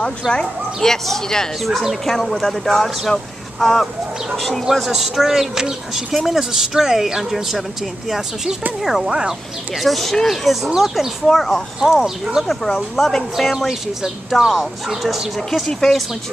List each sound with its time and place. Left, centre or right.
0.2 s speech: centre
0.7 s speech: centre
8.8 s speech: centre
11.2 s speech: centre